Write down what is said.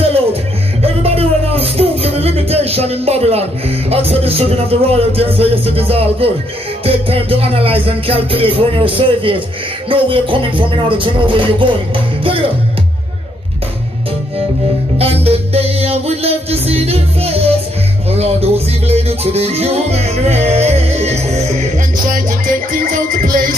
Out. Everybody run and stoop to the limitation in Babylon. Accept the stripping of the royalty and say yes, it is all good. Take time to analyze and calculate, run your surveys. Know where you're coming from in order to know where you're going. Take it up. And the day I would love to see their face for all those evil they do to the human race and try to take things out of place.